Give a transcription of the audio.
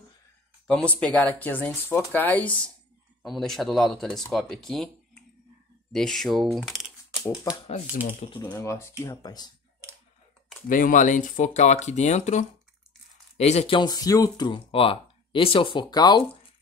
Vamos pegar aqui as lentes focais. Vamos deixar do lado o telescópio aqui. Deixa eu... Opa, desmontou tudo o negócio aqui, rapaz. Vem uma lente focal aqui dentro. Esse aqui é um filtro, ó. Esse é o focal.